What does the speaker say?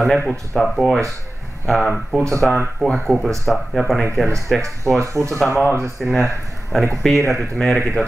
Ne putsataan pois. Putsataan puhekuplista japaninkieliset tekstit pois, putsataan mahdollisesti ne niin kuin piirretyt merkit,